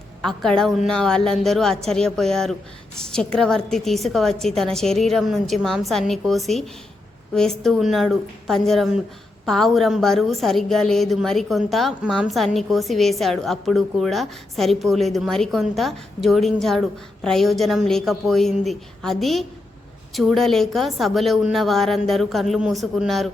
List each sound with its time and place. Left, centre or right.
0.2 s a woman's voice: centre